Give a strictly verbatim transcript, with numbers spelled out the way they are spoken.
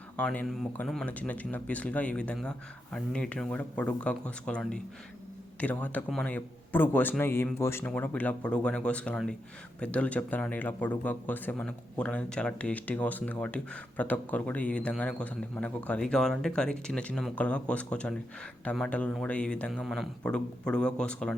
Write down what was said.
Onion ముక్కను మనం చిన్న చిన్న పీసులుగా ఈ విధంగా అన్నిటిని కూడా పొడుగ్గా కోసుకోవాలండి. తర్వాతకు మనం ఎప్పుడు కోసినా ఏం కోసినా కూడా ఇలా పొడుగ్గానే కోసుకోవాలండి. పెద్దలు చెప్తారండి, ఇలా పొడుగ్గా కోస్తే మనకు కూర అనేది చాలా టేస్టీగా వస్తుంది కాబట్టి ప్రతి ఒక్కరు కూడా ఈ విధంగానే కోసండి. మనకు కర్రీ కావాలంటే కర్రీకి చిన్న చిన్న ముక్కలుగా కోసుకోవచ్చండి. టమాటాలను కూడా ఈ విధంగా మనం పొడుగు పొడుగుగా కోసుకోవాలండి.